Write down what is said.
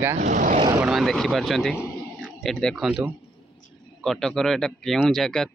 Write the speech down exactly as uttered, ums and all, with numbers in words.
ଆପଣମାନେ ଦେଖିପାରୁଛନ୍ତି। ଏଠି ଦେଖନ୍ତୁ, କଟକର ଏଇଟା କେଉଁ ଜାଗା।